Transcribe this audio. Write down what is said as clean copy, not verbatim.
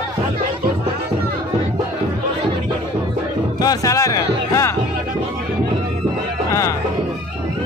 ತೋರ್ ಸಲಾರ. ಹಾಂ ಹಾಂ.